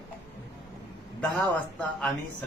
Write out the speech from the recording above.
10 वाजता आम्ही.